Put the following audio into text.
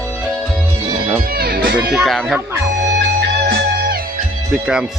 นี่ครับนี่ก็เป็นพี่การครับ พี่การ